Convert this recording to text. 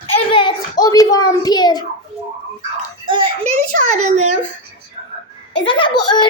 Evet, o bir vampir. Öğretmeni çağıralım. Zaten bu.